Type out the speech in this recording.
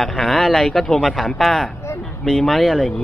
ากหาอะไรก็โทรมาถามป้า มีไหมอะไรอย่างนี้